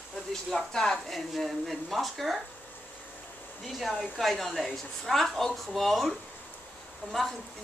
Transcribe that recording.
Dat is lactaat en met masker. Die kan je dan lezen. Vraag ook gewoon, mag ik